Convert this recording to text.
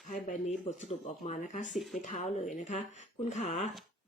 ไพ่ใบนี้บทสรุปออกมานะคะ10ไม้เท้าเลยนะคะ คุณขา